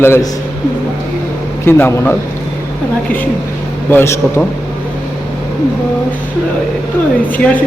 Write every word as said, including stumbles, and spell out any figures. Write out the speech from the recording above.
লাগাইছে। কি নাম ওনার? রাকেশ। বয়স কত? বয়স তো ছিয়াশি।